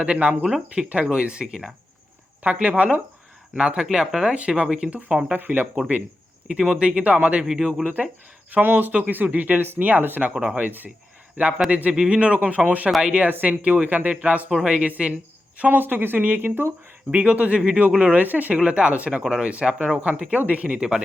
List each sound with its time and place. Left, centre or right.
0.0 s speech: right
3.9 s speech: centre
4.4 s speech: right
6.5 s speech: centre
7.4 s speech: centre
7.9 s speech: right
13.0 s speech: centre
13.2 s speech: right
15.8 s speech: right
18.5 s speech: right